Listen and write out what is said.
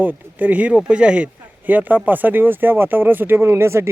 तर ही रोपं जी आहेत ही आता 5-6 दिवस त्या वातावरणात सुटेबल होण्यासाठी.